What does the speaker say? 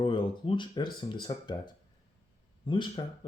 Royal Kludge R75. Мишка.